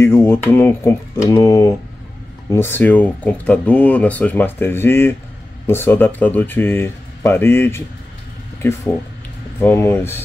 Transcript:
Liga o outro no seu computador, na sua Smart TV, no seu adaptador de parede, o que for. Vamos.